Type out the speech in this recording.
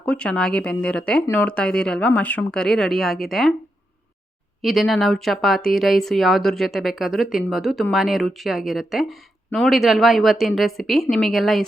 ಚೆನ್ನಾಗಿ ಬೆಂದಿರುತ್ತೆ. ನೋಡ್ತಾ ಇದ್ದೀರಲ್ವ, mushroom curry ready ಆಗಿದೆ. ಇದನ್ನು ನಾವು ಚಪಾತಿ, ರೈಸು ಯಾವುದ್ರ ಜೊತೆ ಬೇಕಾದರೂ ತಿನ್ಬೋದು, ತುಂಬಾ ರುಚಿಯಾಗಿರುತ್ತೆ. ನೋಡಿದ್ರಲ್ವ ಇವತ್ತಿನ ರೆಸಿಪಿ ನಿಮಗೆಲ್ಲ.